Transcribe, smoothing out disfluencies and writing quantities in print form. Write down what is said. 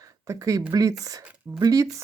Такий бліц.